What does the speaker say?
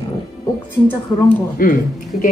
진짜 그런 것 같아요. 그게.